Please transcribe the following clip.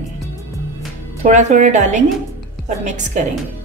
थोड़ा थोड़ा डालेंगे और मिक्स करेंगे।